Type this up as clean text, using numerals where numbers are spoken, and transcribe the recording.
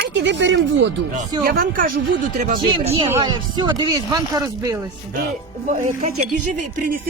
Давайте виберемо воду. Да. Я вам кажу, воду треба вибрати. Чим є, Галя, все, дивись, банка розбилася. Да. Катя, біжи, принеси.